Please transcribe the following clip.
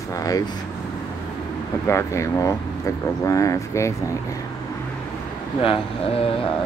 5. Het dak helemaal. Dat ik ook maar even kijken. Ja.